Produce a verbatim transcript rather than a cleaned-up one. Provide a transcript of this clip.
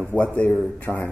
What they were trying.